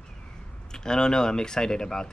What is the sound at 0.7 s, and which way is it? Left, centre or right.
Speech, centre.